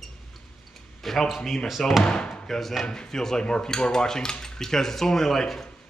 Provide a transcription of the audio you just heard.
It helps me myself because then it feels like more people are watching, because it's only like